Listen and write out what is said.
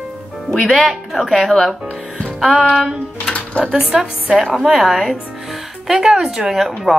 We back. Okay, hello. Let this stuff sit on my eyes. I think I was doing it wrong.